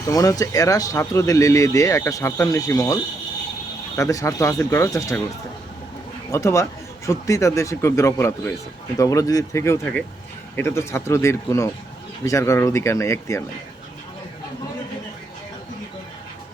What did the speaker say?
তো মনে হচ্ছে এরা ছাত্রদের লেলিয়ে দিয়ে একটা স্বার্থান্বেষী মহল তাদের স্বার্থ হাসিল করার চেষ্টা করছে, অথবা সত্যিই তাদের শিক্ষকদের অপরাধ রয়েছে। কিন্তু অপরাধ যদি থেকেও থাকে, এটা তো ছাত্রদের কোনো বিচার করার অধিকার নেই, এখতিয়ার নেই।